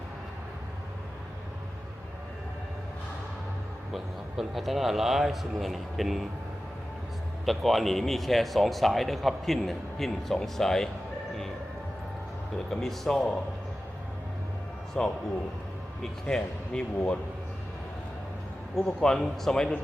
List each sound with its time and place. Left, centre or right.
3.9 s speech: centre
7.4 s speech: centre
12.5 s speech: centre
15.0 s speech: centre
16.2 s speech: centre
18.8 s speech: centre